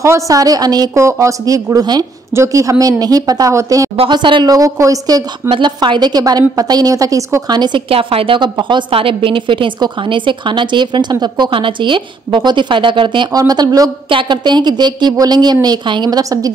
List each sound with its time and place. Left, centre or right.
0.0 s a woman's voice: right
0.4 s speech: right
0.9 s speech: right
2.3 s speech: right
4.1 s a woman's voice: right
4.5 s speech: right
5.5 s a woman's voice: right
7.4 s a woman's voice: right
13.3 s a woman's voice: right
16.2 s speech: right